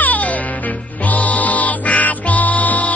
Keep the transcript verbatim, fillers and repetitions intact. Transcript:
Christmas,